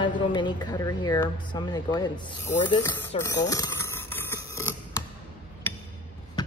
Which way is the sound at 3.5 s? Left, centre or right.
Centre.